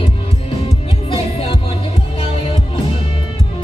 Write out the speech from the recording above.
ยังใส่เสื้อบอลอยู่คือเก่าอยู่